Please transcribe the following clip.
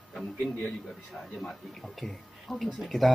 Ya mungkin dia juga bisa aja mati. Gitu. Oke. Oh, gitu. Kita